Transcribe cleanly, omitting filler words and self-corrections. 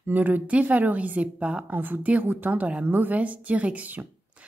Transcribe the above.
Ne le dévalorisez pas en vous déroutant dans la mauvaise direction.